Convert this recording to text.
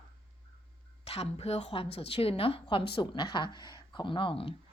ทำเพื่อความสดชื่นเนาะ ความสุขนะคะ ของน้อง